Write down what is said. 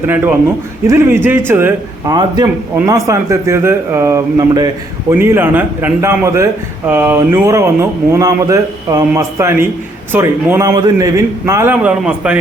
ായിട്ട് വന്നു. ഇതിൽ വിജയിച്ചത് ആദ്യം ഒന്നാം സ്ഥാനത്തെത്തിയത് നമ്മുടെ ഒനിയിലാണ്. രണ്ടാമത് നൂറ വന്നു, മൂന്നാമത് മസ്താനി, സോറി മൂന്നാമത് നെവിൻ, നാലാമതാണ് മസ്താനി.